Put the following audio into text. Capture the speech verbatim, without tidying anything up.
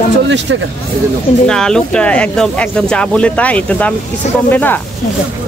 চল্লিশ টাকা। না, লোকটা একদম একদম যা বলে তাই, এটা দাম কিছু কমবে না।